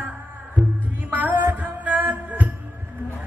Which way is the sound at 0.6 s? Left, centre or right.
Centre.